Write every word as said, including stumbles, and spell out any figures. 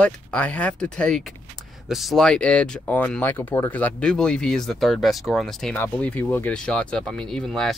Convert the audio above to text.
But I have to take the slight edge on Michael Porter because I do believe he is the third best scorer on this team. I believe he will get his shots up. I mean, even last